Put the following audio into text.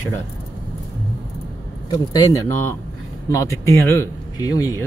Sawv daws, rooj teb ntawm no, no tiag tiag lawm, tsis yooj yim.